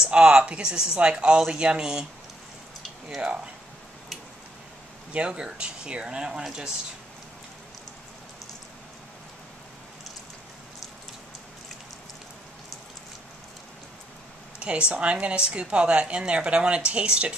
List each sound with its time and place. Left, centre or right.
0.0 s speech: centre
5.1 s speech: right
14.6 s a woman's voice: right